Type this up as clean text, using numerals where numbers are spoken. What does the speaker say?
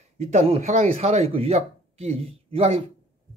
일단은 화강이 살아있고 유황이.